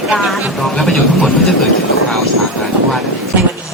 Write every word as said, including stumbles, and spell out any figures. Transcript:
การ ถูกต้องและประโยชน์ทั้งหมดก็จะเกิดขึ้นกับเราชาวนราธิวาสนั่นเอง ในวันนี้